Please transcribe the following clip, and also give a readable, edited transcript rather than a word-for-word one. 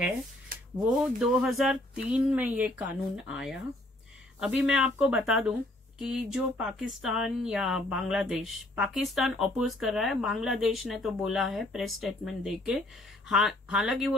है वो 2003 में ये कानून आया। अभी मैं आपको बता दूं कि जो पाकिस्तान या बांग्लादेश, पाकिस्तान अपोज कर रहा है, बांग्लादेश ने तो बोला है प्रेस स्टेटमेंट देके, हाँ, हालांकि वो।